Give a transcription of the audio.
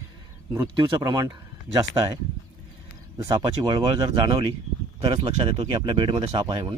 मृत्यूचं प्रमाण जास्त आहे. जर सापाची वळवळ जर जाणवली तरच लक्षात येतो की आपल्या बेडमध्ये साप आहे म्हणून.